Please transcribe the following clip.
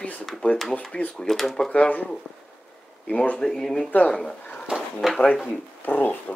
Список, и по этому списку я прям покажу. И можно элементарно пройти просто.